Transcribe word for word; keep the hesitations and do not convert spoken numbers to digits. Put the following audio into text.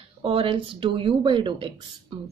Or else dou u by dou x.